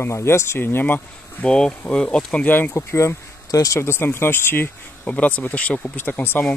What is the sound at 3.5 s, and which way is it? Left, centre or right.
Speech, left.